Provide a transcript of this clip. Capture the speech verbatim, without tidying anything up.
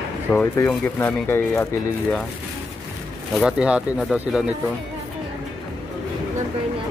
So ito yung gift namin kay Ate Lilia. Naghati-hati na daw sila nito. Number niya.